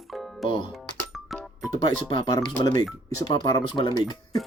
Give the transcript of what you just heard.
Oh. Ito pa, isa pa para mas malamig. Isa pa para mas malamig.